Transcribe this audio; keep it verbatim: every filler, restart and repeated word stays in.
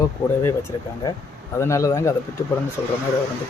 கூடவே வச்சுருக்காங்க. அதனால தாங்க அதை புற்றுப்படம்னு சொல்கிற மாதிரி அவர் வந்து.